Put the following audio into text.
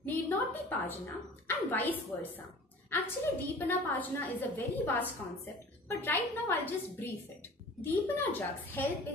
Need not be Pachana and vice versa. Actually, Deepana Pachana is a very vast concept, but right now I'll just brief it. Deepana drugs help in